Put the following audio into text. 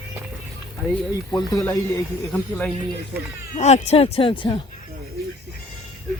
আর এই পোল থেকে লাইন, এখান থেকে লাইন নিয়ে এই পোল। আচ্ছা আচ্ছা আচ্ছা। হ্যাঁ, এই।